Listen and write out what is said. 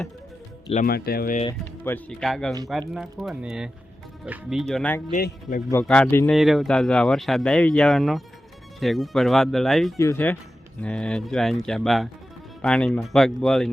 એટલા માટે હવે પછી કાગળ કાઢી નાખું અને પછી બીજો નાખી દે. લગભગ કાઢી નહીં રહ્યું તો આ વરસાદ આવી જવાનો છે, ઉપર વાદળ આવી ગયું છે. ને જો અહીં ક્યાં બા પાણીમાં પગ બોળી.